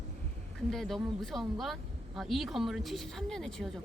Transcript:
근데 너무 무서운 건 이 건물은 73년에 지어졌고.